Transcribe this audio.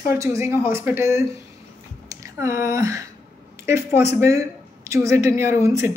For choosing a hospital, if possible, choose it in your own city.